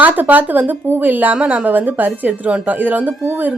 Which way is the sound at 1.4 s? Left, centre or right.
Centre.